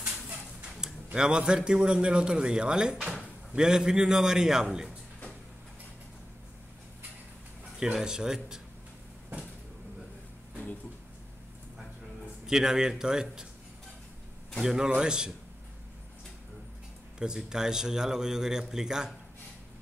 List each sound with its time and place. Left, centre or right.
1.1 s a man's voice: centre
7.8 s a man's voice: centre
12.4 s a man's voice: centre
14.6 s a man's voice: centre
17.2 s a man's voice: centre